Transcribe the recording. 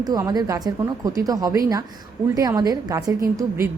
আমাদের গাছের কোনো ক্ষতি তো হবেই না, উল্টে আমাদের গাছের কিন্তু বৃদ্ধি।